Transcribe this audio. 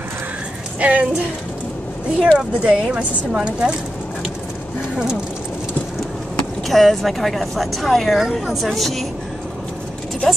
And the hero of the day, my sister Monica, because my car got a flat tire, and so she took us.